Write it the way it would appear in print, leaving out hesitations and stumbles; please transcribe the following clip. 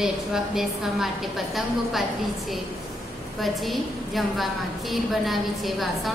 બેસવા માટે પતંગો પાથરી છે. પછી જમવામાં ખીર બનાવી છે, વાસણ.